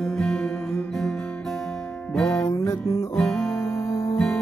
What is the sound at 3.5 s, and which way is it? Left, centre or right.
Music, left.